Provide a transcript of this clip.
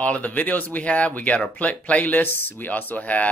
All of the videos we have. We got our playlists. We also have